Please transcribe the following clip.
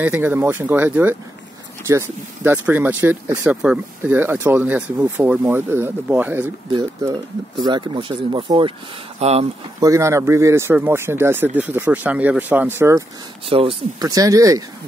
Anything of the motion, go ahead, do it. Just, that's pretty much it, except for I told him he has to move forward more. The ball has the racket motion has to be more forward. Working on abbreviated serve motion. Dad said this was the first time he ever saw him serve. So pretend, hey,